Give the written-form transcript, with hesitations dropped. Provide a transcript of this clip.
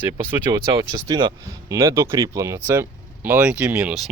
І по суті, оця от частина не докріплена. Це маленький мінус.